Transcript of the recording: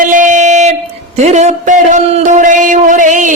திருப்பெருந்துறை உரை.